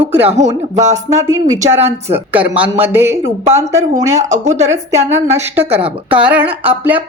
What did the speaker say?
राहून वासनाधीन विचारांचं कर्मांमध्ये रूपांतर होण्या अगोदरच त्यांना नष्ट करावं, कारण आपल्या.